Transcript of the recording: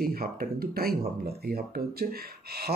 এই হাবটা কিন্তু time hub না, এই হাবটা হচ্ছে।